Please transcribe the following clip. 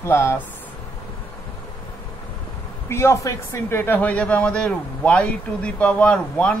Plus P of x into এটা হয়ে যাবে আমাদের y to the power one.